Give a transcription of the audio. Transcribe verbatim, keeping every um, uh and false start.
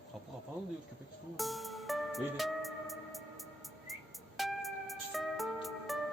Kapı kapalı diyor, köpek tutmadı. Neydi?